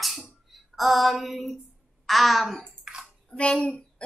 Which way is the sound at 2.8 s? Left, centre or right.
Centre.